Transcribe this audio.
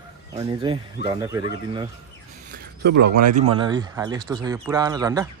अनि चाहिँ झन्डा फेरेको दिन सो भ्लग बनाइदिउँ भनेर। अहिले यस्तो छ यो पुरानो झन्डा।